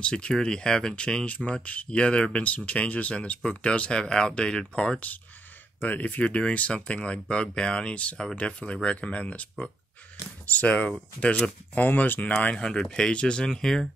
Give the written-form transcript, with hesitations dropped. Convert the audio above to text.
Security haven't changed much. Yeah, there have been some changes, and this book does have outdated parts, but if you're doing something like bug bounties, I would definitely recommend this book. So there's almost 900 pages in here.